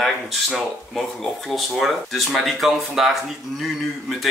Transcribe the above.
Moet zo snel mogelijk opgelost worden. Dus, maar die kan vandaag niet nu meteen.